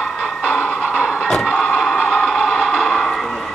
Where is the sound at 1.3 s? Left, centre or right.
Centre.